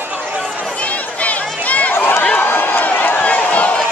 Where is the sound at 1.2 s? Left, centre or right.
Left.